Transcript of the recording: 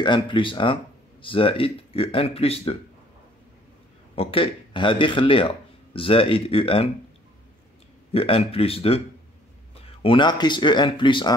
Un plus 1 زائد Un plus 2. OK، هذه خليها زائد Un Un plus 2 وناقص Un plus 1.